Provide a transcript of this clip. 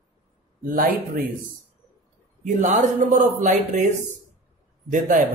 light rays. ये large number of light rays देता है।